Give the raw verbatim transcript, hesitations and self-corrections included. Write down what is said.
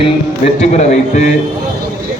வெற்றி பெற வைத்து.